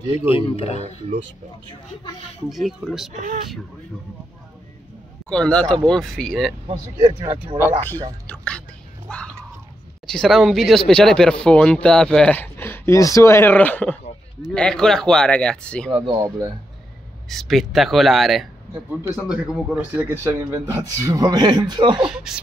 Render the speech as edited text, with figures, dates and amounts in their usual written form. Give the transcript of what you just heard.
Diego entra lo specchio. Diego lo specchio. È andato a buon fine. Posso chiederti un attimo la Occhi lacca? Truccati. Wow. Ci sarà un video speciale per Fonta per il suo errore. Eccola qua, ragazzi. La doble. Spettacolare. E poi pensando che comunque uno stile che ci siamo inventati sul momento.